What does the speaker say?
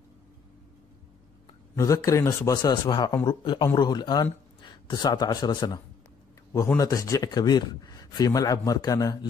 نذكر أن تسوباسا أصبح عمره الآن 19 سنة، وهنا تشجيع كبير في ملعب ماركانا.